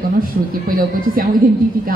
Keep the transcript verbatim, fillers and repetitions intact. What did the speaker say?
Conosciuti e poi dopo ci siamo identificati.